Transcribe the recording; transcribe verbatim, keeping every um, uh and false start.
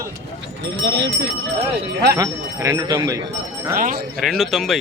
ఆ? రెండు తొంభై, రెండు తొంభై.